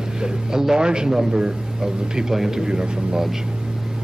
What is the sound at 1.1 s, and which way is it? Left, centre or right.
A man's voice, centre.